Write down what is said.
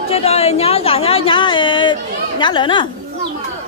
Chết rồi, nhá giải nhá nhá lớn à.